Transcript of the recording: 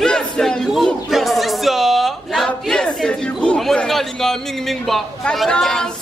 Pièce du groupe. C'est ça. La pièce du groupe. Namoni nga alingaka mingimingi ba.